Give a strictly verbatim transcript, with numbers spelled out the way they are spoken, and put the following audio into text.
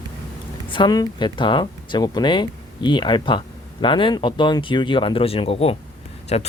삼 베타 제곱분의 이 알파 라는 어떤 기울기가 만들어지는 거고, 자,